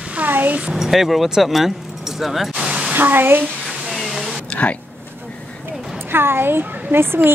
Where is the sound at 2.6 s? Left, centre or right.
Centre.